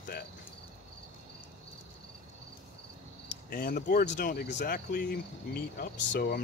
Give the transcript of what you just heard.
That. And the boards don't exactly meet up, so I'm